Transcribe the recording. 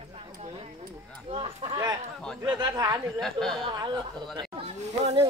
เนี่ยเพื่อสถานอีกแล้วตัวสถานเลย